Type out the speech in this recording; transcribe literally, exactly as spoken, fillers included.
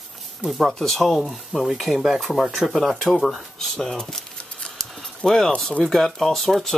We brought this home when we came back from our trip in October. So, well, so we've got all sorts of